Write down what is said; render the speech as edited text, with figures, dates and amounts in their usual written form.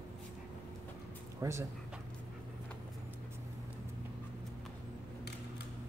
Where is it?